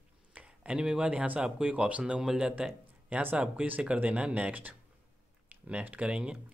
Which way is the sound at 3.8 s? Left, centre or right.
Right.